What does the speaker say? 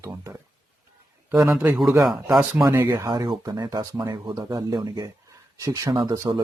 ಅಂತಾರೆ. ತದನಂತರ ಈ ಹುಡುಗ ತಾಸ್ಮಾನಿಯಾಗೆ ಹಾರಿ ಹೋಗ್ತಾನೆ. ತಾಸ್ಮಾನಿಯಾಗೆ ಹೋದಾಗ ಅಲ್ಲಿ ಅವನಿಗೆ ಶಿಕ್ಷಣದ ಸೌಲಭ್ಯ.